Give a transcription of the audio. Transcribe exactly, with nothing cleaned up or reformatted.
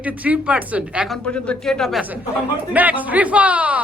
Three percent এখন পর্যন্ত কে টপে আছে? নেক্সট রিফা।